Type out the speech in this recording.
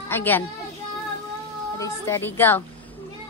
Again. Ready, steady, go.